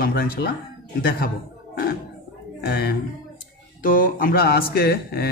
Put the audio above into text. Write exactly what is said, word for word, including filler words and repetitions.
আমরা ইনশাল্লাহ দেখাবো। হ্যাঁ, তো আমরা আজকে।